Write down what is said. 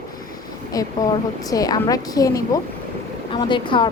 এরপর হচ্ছে আমরা খেয়ে নিব। আমাদের খাওয়ার।